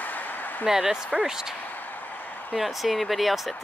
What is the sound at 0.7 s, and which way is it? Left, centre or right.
Speech, centre.